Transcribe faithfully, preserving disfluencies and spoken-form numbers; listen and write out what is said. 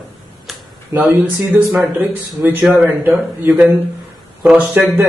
Now you'll see this matrix which you have entered. You can cross check the